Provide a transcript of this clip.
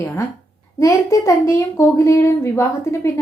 നേരത്തെ തന്റെയും കോകിലയുടെയും വിവാഹത്തിന് പിന്നാലെ.